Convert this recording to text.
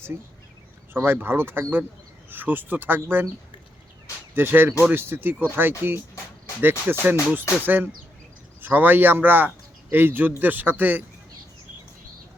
সবাই ভালো থাকবেন, সুস্থ থাকবেন। দেশের পরিস্থিতি কোথায় কি দেখতেছেন, বুঝতেছেন সবাই। আমরা এই যুদ্ধের সাথে।